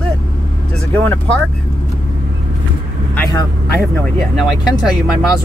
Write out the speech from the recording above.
Does it go in a park? I have no idea. Now I can tell you my Maserati.